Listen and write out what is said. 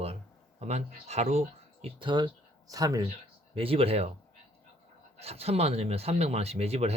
그러면 하루, 이틀, 3일 매집을 해요. 1,000만 원이면 300만 원씩 매집을.